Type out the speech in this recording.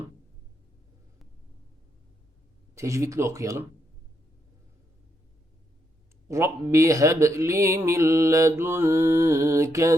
Tecvidli okuyalım. Rabbi heb li min ledunke.